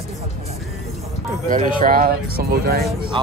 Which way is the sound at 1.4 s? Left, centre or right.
Right.